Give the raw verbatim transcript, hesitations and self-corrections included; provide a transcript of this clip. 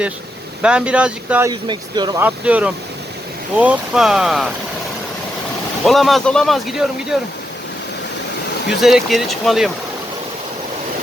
Ben birazcık daha yüzmek istiyorum. Atlıyorum. Hoppa. Olamaz, olamaz. Gidiyorum, gidiyorum. Yüzerek geri çıkmalıyım.